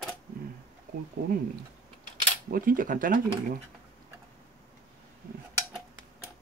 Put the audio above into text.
그런 뭐 진짜 간단하지, 그죠?